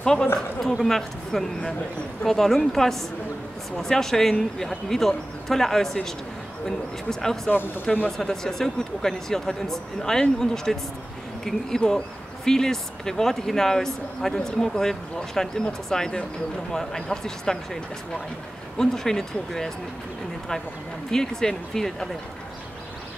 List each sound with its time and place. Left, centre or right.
0.0 s a woman's voice: centre
7.1 s speech: centre
11.8 s speech: left
12.4 s speech: centre
21.1 s speech: centre